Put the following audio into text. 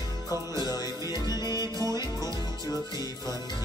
Không lời biệt ly cuối cùng chưa khi phần.